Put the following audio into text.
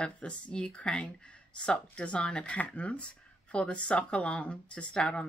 Of this Ukraine sock designer patterns for the Sockalong to start on